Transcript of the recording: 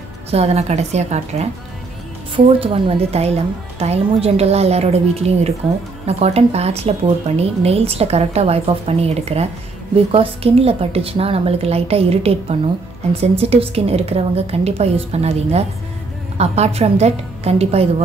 So அதை நான் கடைசியாக காட்டுறேன். ஃபோர்த் ஒன் வந்து தைலம். தைலமும் ஜென்ரலாக எல்லாரோட வீட்லேயும் இருக்கும். நான் காட்டன் பேட்ஸில் போர் பண்ணி நெயில்ஸில் கரெக்டாக வைப் ஆஃப் பண்ணி எடுக்கிறேன். Because ஸ்கின்னில் பட்டுச்சுன்னா நம்மளுக்கு லைட்டாக இரிட்டேட் பண்ணும். And sensitive skin இருக்கிறவங்க கண்டிப்பாக யூஸ் பண்ணாதீங்க. Apart from that கண்டிப்பாக இது.